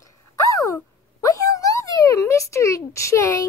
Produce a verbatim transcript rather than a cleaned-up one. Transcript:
Oh, why hello there, Mister Chang.